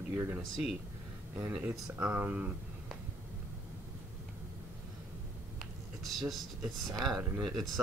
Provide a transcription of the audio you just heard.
You're gonna see, and it's sad, and it